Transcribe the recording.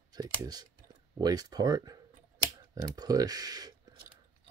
Take his waist part, then push.